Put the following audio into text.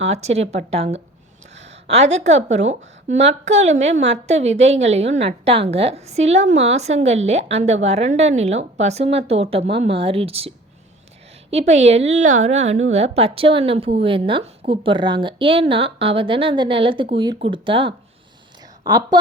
ஆச்சரியப்பட்டாங்க. அதுக்கப்புறம் மக்களுமே மற்ற விதைகளையும் நட்டாங்க. சில மாதங்கள்லே அந்த வறண்ட நிலம் பசுமை தோட்டமாக மாறிடுச்சு. இப்போ எல்லாரும் அணுவை பச்சை வண்ணம் பூவேன்னு தான் கூப்பிடுறாங்க. ஏன்னா அவ தானே அந்த நிலத்துக்கு உயிர் கொடுத்தா. அப்போ.